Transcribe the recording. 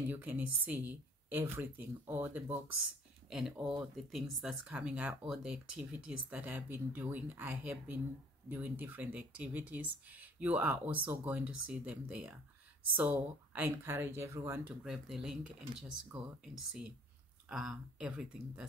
You can see everything, all the books and all the things that's coming out, all the activities that I've been doing. I have been doing different activities. You are also going to see them there. So I encourage everyone to grab the link and just go and see everything that's